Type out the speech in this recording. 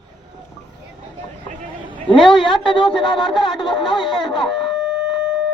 ನೀವು ಎಷ್ಟು ದಿವಸ ನಾವು ಮಾಡ್ತಾರೆ ಅಷ್ಟು ದಿವಸ ನಾವು ಇಲ್ಲೇ ಇರ್ತಾವ.